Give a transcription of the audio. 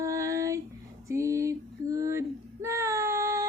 Say good night.